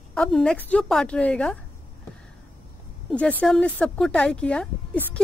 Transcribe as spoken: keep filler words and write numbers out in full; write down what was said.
अब नेक्स्ट जो पार्ट रहेगा, जैसे हमने सबको टाई किया, इसके।